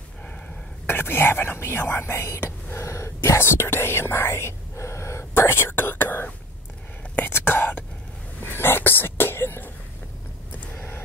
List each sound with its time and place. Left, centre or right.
0.8 s speech: left
5.3 s speech: left
7.2 s whispering: left
8.4 s a sound: left